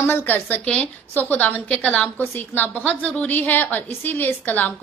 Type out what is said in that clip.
अमल कर सकें। सो खुदावंद के कलाम को सीखना बहुत ज़रूरी है और इसीलिए इस कलाम को।